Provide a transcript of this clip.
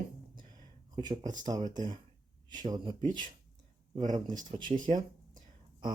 Хочу представити ще одну піч виробництва Чехія.